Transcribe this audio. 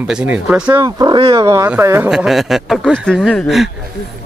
Sampai sini. Flashnya perih ya ke mata ya. Aku dingin gitu.